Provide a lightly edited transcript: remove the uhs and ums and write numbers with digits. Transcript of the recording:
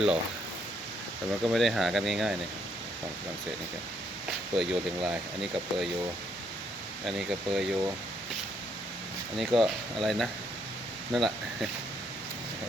หรอ แต่มันก็ไม่ได้หากันง่ายๆนะครับของฝรั่งเศสนี่ครับ เปอร์โยเรียงราย อันนี้ก็เปอร์โย อันนี้ก็เปอร์โย อันนี้ก็อะไรนะ นั่นแหละ